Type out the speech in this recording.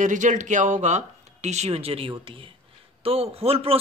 Result क्या होगा, tissue injury होती है। तो होल।